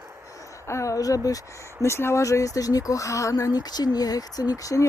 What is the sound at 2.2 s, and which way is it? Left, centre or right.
Speech, left.